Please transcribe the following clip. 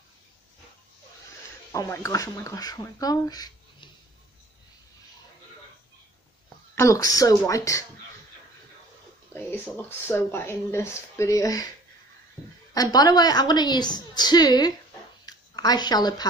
Oh my gosh, oh my gosh, oh my gosh. I look so white. Please, I look so white in this video. And by the way, I'm going to use two eyeshadow palettes.